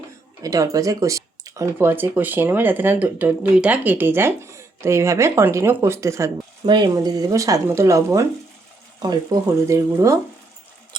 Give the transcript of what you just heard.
এটা অল্প আছে কষিয়ে নেবো যাতে না দইটা কেটে যায়। তো এইভাবে কন্টিনিউ কষতে থাকবো। এবার এর মধ্যে দিয়ে দেবো স্বাদ মতো লবণ, অল্প হলুদের গুঁড়ো।